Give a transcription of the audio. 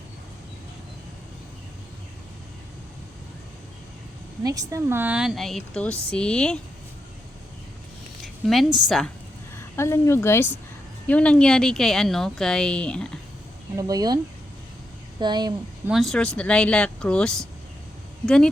Next naman ay ito si Mensa. Alam nyo guys, yung nangyari kay ano ba yun? Kay Monstrous Laila Cruz. Ganito.